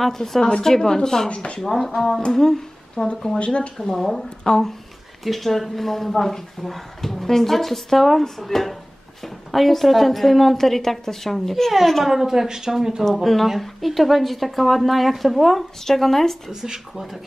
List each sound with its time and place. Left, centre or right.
0.0 s a woman's voice: centre
1.3 s speech: left
1.6 s a woman's voice: centre; by 3.7 s left
3.7 s a woman's voice: centre
5.2 s speech: centre
12.0 s speech: centre
13.0 s speech: centre